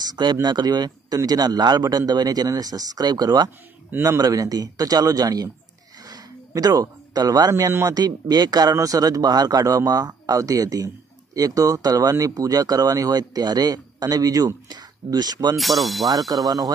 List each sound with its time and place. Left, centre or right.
0.1 s speech: right
4.2 s speech: right
6.0 s a sound: right
7.9 s speech: right
15.5 s speech: centre
16.1 s speech: right